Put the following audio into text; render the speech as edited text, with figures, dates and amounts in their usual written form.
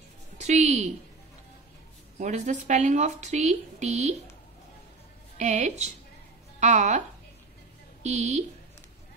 3. What is the spelling of 3? T H R E.